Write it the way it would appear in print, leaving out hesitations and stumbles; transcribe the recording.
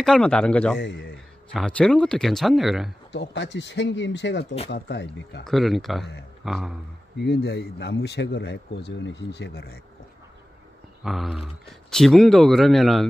색깔만 다른 거죠? 예, 예. 아, 저런 것도 괜찮네, 그래. 똑같이 생김새가 똑같다 아닙니까? 그러니까. 예. 아. 이건 이제 나무색으로 했고, 저거는 흰색으로 했고. 아, 지붕도 그러면은.